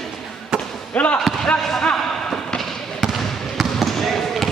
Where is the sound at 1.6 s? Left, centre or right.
Centre.